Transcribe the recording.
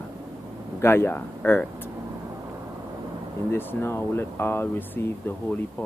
Gaia, Earth. In this now, let all receive the holy power.